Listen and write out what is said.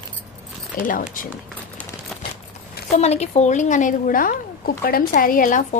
ఇలా వచ్చింది. సో మనకి ఫోల్డింగ్ అనేది కూడా కుప్పడం శారీ ఎలా